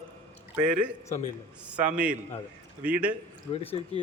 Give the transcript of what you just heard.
പേര് സമീൽ. സമീൽ. വീട്? വീട് ശരിക്കും.